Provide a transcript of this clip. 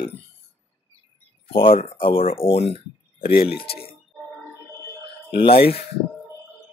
For our own reality. Life.